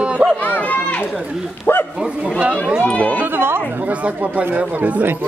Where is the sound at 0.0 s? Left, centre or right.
Centre.